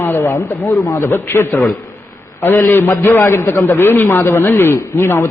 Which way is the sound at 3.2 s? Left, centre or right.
Left.